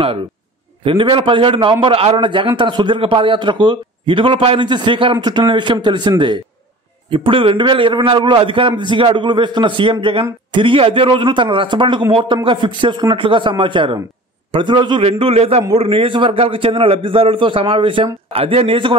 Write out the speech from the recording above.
2017 November 6న Jagan తన సుదీర్ఘ పాదయాత్రకు ఇడుపులపాయ నుంచి శ్రీకారం చుట్టిన విషయం తెలిసిందే. ఇప్పుడు 2024లో అధికారం దిశగా అడుగులు వేస్తున్న సీఎం జగన్ తిరిగి అదే రోజును తన రచ్చబండకు ముహూర్తంగా ఫిక్స్ చేసుకున్నట్లుగా సమాచారం. ప్రతిరోజు 2 లేదా 3 నియోజకవర్గాలకు చెందిన లబ్ధిదారులతో సమావేశం, అదే నియోజకవర్గ.